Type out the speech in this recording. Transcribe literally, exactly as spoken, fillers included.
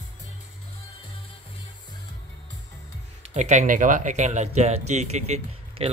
Cái canh này các bác, cái canh là chi cái cái.